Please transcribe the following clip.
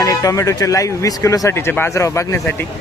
आणि टोमॅटोचे लाईव्ह 20 किलोसाठीचे बाजारावर बघण्यासाठी.